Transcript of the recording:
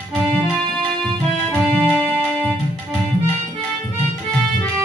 (no speech)